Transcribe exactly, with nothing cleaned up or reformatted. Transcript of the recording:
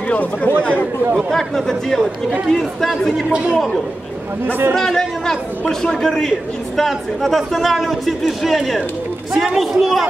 Вот так надо делать. Никакие инстанции не помогут. Насрали они нас с большой горы, инстанции. Надо останавливать все движения. Всем узлом.